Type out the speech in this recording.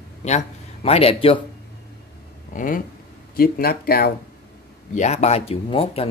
Nha. Máy đẹp chưa? Ừ. Chip nắp cao, giá 3,1 triệu cho anh.